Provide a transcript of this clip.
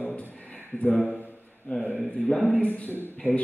The youngest patient.